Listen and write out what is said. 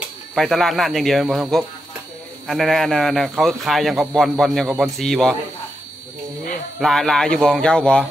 ไปตลาดนัดอย่างเดียวแม่นบ่ ช่างกบ อันนั้นเขาขายหยังก็บอนหยังก็บอนสีบ่ หลายอยู่บ่ของเจ้าบ่